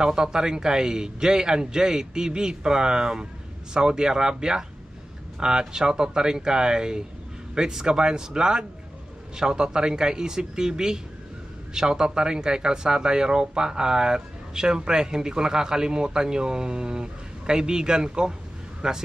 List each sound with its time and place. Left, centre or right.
0.0 s speech: centre